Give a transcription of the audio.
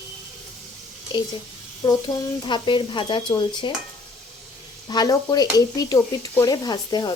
এই যে প্রথম ধাপের ভাজা চলছে, ভালো করে এপিট ওপিট করে ভাজতে হবে।